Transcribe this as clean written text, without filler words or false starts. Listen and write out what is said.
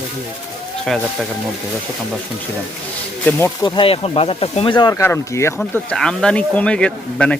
6,000 টাকার মধ্যে। দর্শক, আমরা শুনছিলাম। তো মোট কথায় এখন বাজারটা কমে যাওয়ার কারণ কি? এখন তো আমদানি কমে মানে।